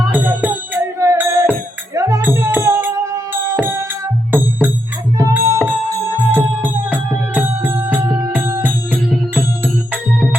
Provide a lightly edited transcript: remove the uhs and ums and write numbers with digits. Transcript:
என்ன செய்வேன்? என் அண்ணா! அண்ணா!